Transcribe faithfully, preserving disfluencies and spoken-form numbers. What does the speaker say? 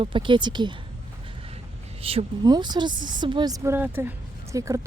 Пакетики, щоб мусор з собою збирати. Такі.